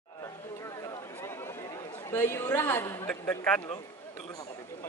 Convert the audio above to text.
Bayu Rahadi. Deg-degan loh. Terus.